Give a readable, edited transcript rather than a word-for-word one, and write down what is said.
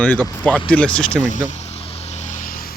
इथं पातेलं सिस्टम एकदम.